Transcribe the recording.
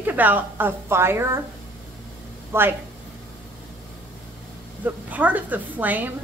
Think about a fire, like the part of the flame.